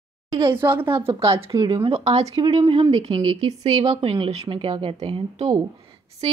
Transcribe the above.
ठीक है, स्वागत है आप सबका आज की वीडियो में। तो आज की वीडियो में हम देखेंगे कि सेवा को इंग्लिश में क्या कहते हैं। तो।